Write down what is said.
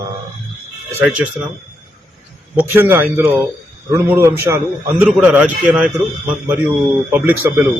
Decide చేస్తున్నాము. ముఖ్యంగా ఇందులో 2-3 అంశాలు అందరూ కూడా రాజకీయ నాయకులు మరియు పబ్లిక్ సభ్యులు.